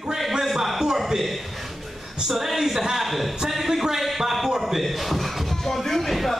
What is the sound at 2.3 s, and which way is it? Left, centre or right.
A man's voice, centre.